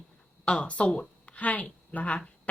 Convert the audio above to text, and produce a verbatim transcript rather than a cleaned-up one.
เอ่อสูตรให้นะคะ